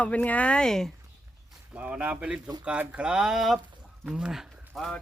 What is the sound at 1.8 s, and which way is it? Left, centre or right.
Speech, centre.